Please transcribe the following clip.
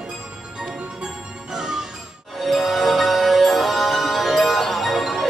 (no speech)